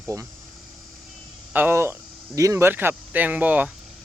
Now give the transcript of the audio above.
ผม เอาดินเบิดครับ แต่งบ่อ